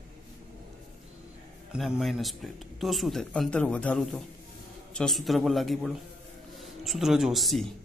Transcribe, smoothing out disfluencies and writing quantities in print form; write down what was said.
અને આ minus plate, તો શું થાય? અંતર વધારું તો? ચલો, સૂત્ર પર લાગી પડો. સૂત્ર જો, સી.